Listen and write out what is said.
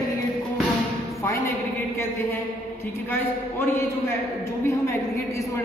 Aggregate को हम fine aggregate कहते हैं, ठीक है गाइस। और ये जो है, जो भी हम एग्रीगेट इसमें